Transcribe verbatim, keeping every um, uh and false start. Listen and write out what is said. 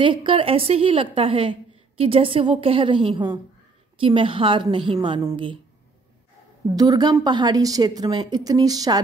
देखकर ऐसे ही लगता है कि जैसे वो कह रही हों कि मैं हार नहीं मानूंगी। दुर्गम पहाड़ी क्षेत्र में इतनी।